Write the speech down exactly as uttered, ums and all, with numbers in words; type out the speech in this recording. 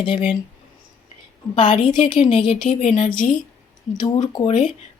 দেবেন। বাড়ি থেকে নেগেটিভ এনার্জি দূর করে।